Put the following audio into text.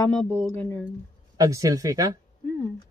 Instagrammable, ganun. Ag-selfie ka? Hmm.